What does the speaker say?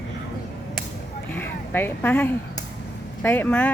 เตะไป เตะมา